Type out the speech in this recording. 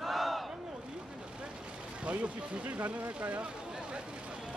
저희 혹시 두 줄 가능할까요?